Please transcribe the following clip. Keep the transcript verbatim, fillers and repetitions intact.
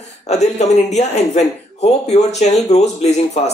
uh, they'll come in India and when. Hope your channel grows blazing fast.